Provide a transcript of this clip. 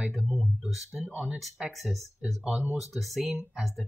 By the moon to spin on its axis is almost the same as the